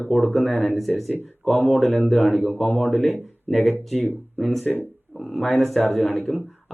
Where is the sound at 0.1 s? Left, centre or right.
Centre.